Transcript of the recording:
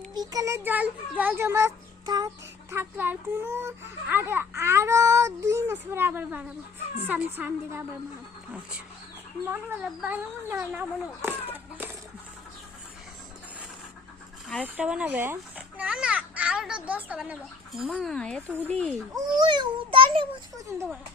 বিকালে জল জল জমা থাকলে আর কোনো আরো 2 মাস পরে আবার বানাবো। সামনে আবার বানাবো। আচ্ছা। মনে হলে বানাবো, না না মনে হলে। আরেকটা বানাবে? না না, আরো 10টা বানাবো। মা, এতগুলি! ওই উদানে মাস পর্যন্ত বানাবো।